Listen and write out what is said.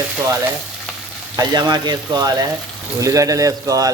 వేసుకోవాలి, కళ్యామాకు వేసుకోవాలి, ఉల్లిగడ్డలు వేసుకోవాలి.